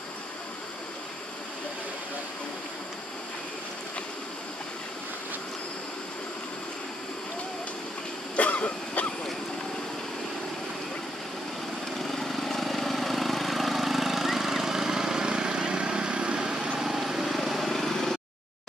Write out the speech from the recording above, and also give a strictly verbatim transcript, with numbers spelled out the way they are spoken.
(no speech)